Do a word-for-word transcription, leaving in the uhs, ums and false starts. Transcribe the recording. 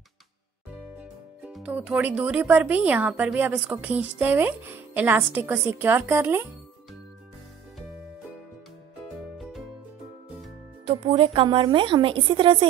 तो थोड़ी दूरी पर भी यहाँ पर भी आप इसको खींचते हुए इलास्टिक को सिक्योर कर लें। तो पूरे कमर में हमें इसी तरह से।